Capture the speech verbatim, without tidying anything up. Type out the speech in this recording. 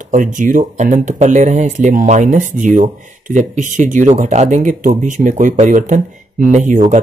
और जीरो अनंत पर ले रहे हैं इसलिए माइनस जीरो। तो जब इससे जीरो घटा देंगे तो भी इसमें कोई परिवर्तन नहीं होगा।